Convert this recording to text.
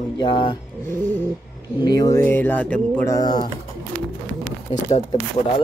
Ya mío de la temporada, esta temporada.